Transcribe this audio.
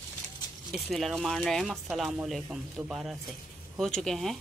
बिस्मिल्लाहिर्रहमानिर्रहीम, अस्सलाम वालेकुम। दोबारा से हो चुके हैं।